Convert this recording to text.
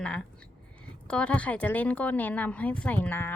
นะ ก็ถ้าใครจะเล่นก็แนะนำให้ใส่น้ำ